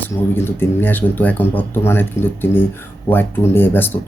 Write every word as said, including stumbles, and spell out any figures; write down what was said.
Movie কিন্তু তিনি নিয়ে আসবেন। তো এখন বর্তমানে কিন্তু তিনি ওয়াই টু নিয়ে ব্যস্ত।